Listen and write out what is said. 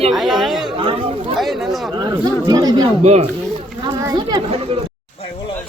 બસ.